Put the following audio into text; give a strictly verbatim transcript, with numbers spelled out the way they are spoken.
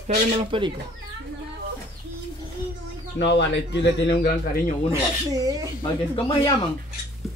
Jáleme los pericos. No, vale, aquí le tiene un gran cariño uno. Sí. ¿Cómo se llaman?